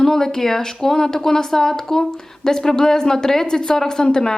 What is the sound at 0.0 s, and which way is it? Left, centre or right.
Speech, centre.